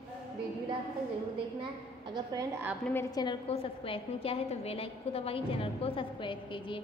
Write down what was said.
Video last तक ज़रूर देखना है। अगर फ्रेंड आपने मेरे चैनल को सब्सक्राइब नहीं किया है तो बेल आइकन को दबाइए, चैनल को सब्सक्राइब कीजिए।